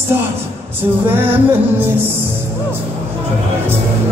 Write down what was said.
Start to reminisce.